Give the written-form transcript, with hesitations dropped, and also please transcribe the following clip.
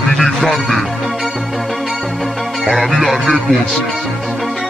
DJ Harder. Maravilla Records.